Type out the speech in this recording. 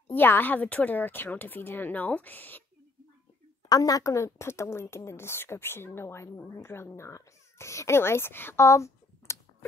Yeah, I have a Twitter account if you didn't know. I'm not going to put the link in the description. No, I'm really not. Anyways,